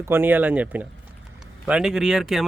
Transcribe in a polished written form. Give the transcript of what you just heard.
కొనియాలని చెప్పిన. బండికి rear camera.